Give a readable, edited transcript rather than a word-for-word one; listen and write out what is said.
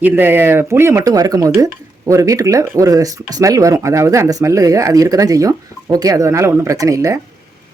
இந்த புளியை மட்டும் வறுக்கும் போது ஒரு வீட்டுக்குள்ளே ஒரு ஸ்மெல் வரும். அதாவது அந்த ஸ்மெல்லு அது இருக்க தான் செய்யும். ஓகே, அதனால் ஒன்றும் பிரச்சனை இல்லை.